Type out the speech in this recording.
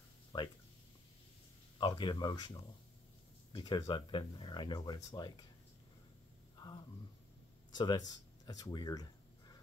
Like, I'll get emotional because I've been there. I know what it's like. So that's weird.